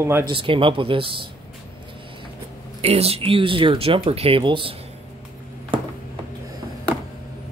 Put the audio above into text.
And I just came up with this, is use your jumper cables.